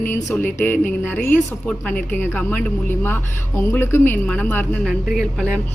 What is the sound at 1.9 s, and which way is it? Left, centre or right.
Speech, left.